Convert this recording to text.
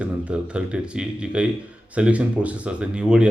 नंतर थर्ड टेटची जी काही selection process असते, निवड.